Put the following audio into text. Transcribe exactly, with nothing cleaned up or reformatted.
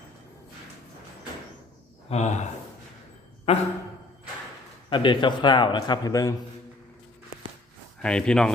อ่า อ่ะ อัปเดตคร่าวๆนะครับ ให้เบิ่ง ให้พี่น้อง